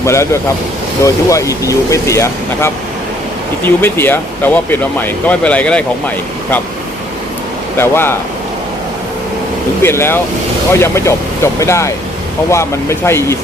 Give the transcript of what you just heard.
มาแล้วด้วยครับ โดยที่ว่า ECU ไม่เสียนะครับ ECU ไม่เสีย แต่ว่าเปลี่ยนมาใหม่ก็ไม่เป็นไรก็ได้ของใหม่ครับ แต่ว่า ถึงเปลี่ยนแล้วก็ยังไม่จบจบไม่ได้ เพราะว่ามันไม่ใช่